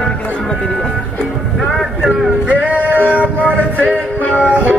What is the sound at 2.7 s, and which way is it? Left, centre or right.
Music, right.